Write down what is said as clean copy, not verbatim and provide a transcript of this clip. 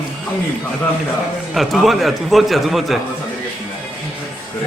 형님 감사합니다. 아, 두 번째야, 두 번째야, 두 번째. 한번 사드리겠습니다.